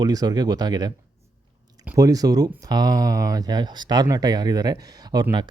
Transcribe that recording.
ಪೊಲೀಸವ್ರಿಗೆ ಗೊತ್ತಾಗಿದೆ. ಪೊಲೀಸವರು ಆ ಸ್ಟಾರ್ ನಟ ಯಾರಿದ್ದಾರೆ ಅವ್ರನ್ನ.